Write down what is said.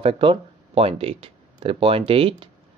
Factor 0.8, তাহলে 0.8।